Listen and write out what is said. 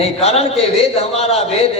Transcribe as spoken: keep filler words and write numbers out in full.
કારણ કે વેદ હમારા વેદ.